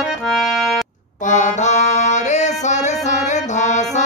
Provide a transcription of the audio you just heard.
पा धा रे सा रे सा रे धा सा।